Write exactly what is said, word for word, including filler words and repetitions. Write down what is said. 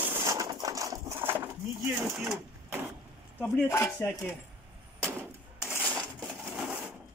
Неделю пил таблетки всякие.